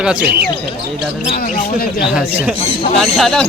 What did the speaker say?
আছে। আচ্ছা। দাদা।